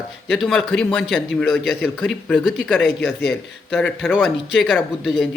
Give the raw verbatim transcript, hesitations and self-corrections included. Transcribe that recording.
जर तुम्हाला खरी मन शांती मिळवायची असेल, खरी प्रगती करायची असेल, तर ठरवा, निश्चय करा बुद्ध जयंती.